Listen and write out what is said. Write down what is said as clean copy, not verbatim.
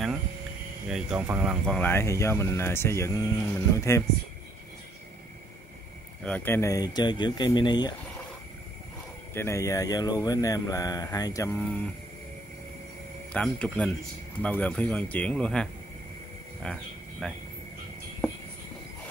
Ngắn. Rồi còn phần lần còn lại thì do mình xây dựng mình nuôi thêm. Rồi cây này chơi kiểu cây mini á. Cây này giao lưu với anh em là 280.000 bao gồm phí vận chuyển luôn ha. Đây.